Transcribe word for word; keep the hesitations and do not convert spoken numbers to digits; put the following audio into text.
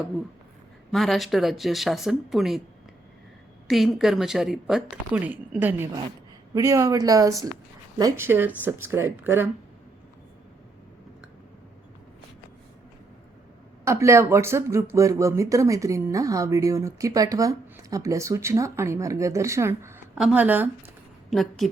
लागू. महाराष्ट्र राज्य शासन, पुणे. तीन कर्मचारी पद, पुणे. धन्यवाद. व्हिडिओ आवडल्यास like, share, subscribe करा. आपल्या व्हॉट्सअप ग्रुपवर व मित्रमैत्रिणींना हा व्हिडिओ नक्की पाठवा. आपल्या सूचना आणि मार्गदर्शन आम्हाला नक्की.